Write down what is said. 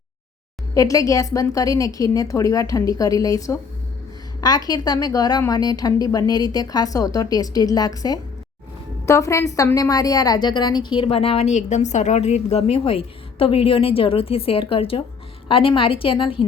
એટલે ગેસ બંધ કરીને ખીરને થોડીવાર ઠંડી કરી લઈશું. આ ખીર તમે ગરમ અને ઠંડી બંને રીતે ખાશો તો ટેસ્ટી જ લાગશે. તો ફ્રેન્ડ્સ, તમને મારી આ રાજગરાની ખીર બનાવવાની એકદમ સરળ રીત ગમી હોય તો વિડીયોને જરૂરથી શેર કરજો અને મારી ચેનલ.